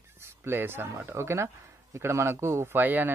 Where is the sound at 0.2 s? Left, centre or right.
Right.